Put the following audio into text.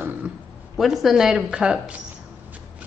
What is the Knight of Cups?